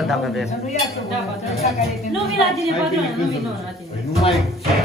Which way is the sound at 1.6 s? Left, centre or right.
Left.